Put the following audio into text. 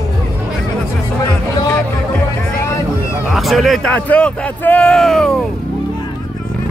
אח שלי, תעצור, תעצור!